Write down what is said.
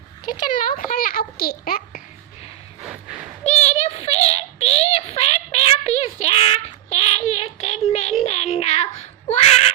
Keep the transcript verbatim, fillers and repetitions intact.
ฉันจะร้องคาราโอเกะละ ดีเฟกดีเฟกแมวพิซซ่าแฮร์เจนเมนแอนโน ว้า。